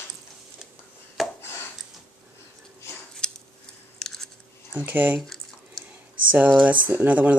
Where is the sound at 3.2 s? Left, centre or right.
Centre.